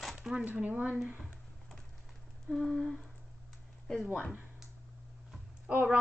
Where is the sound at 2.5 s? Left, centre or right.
Centre.